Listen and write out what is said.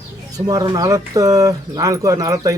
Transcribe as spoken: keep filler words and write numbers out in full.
ಸುಮಾರು ನಲವತ್ತ ನಾಲ್ಕು ನಲವತ್ತೈದು.